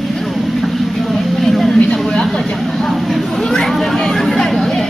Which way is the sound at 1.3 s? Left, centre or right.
Centre.